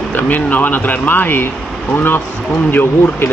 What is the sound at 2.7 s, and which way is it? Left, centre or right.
Speech, left.